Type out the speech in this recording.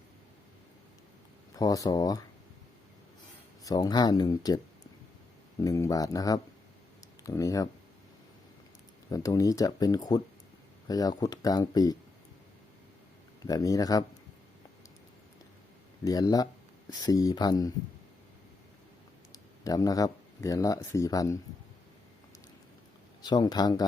พศ 2517 1 บาทนะครับ ตรงนี้ครับ ส่วนตรงนี้จะเป็นครุฑพญาครุฑกลางปีก แบบนี้นะครับ เหรียญละ 4,000 ย้ำนะครับ เหรียญละ 4,000 ช่องทางการ